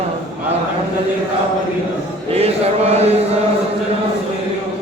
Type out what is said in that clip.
मार्तंड. ते सर्व.